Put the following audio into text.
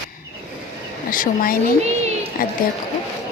আর সময় নেই। আর দেখো।